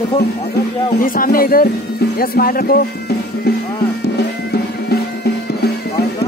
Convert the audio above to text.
देखो जी सामने इधर, ये स्माइल रखो।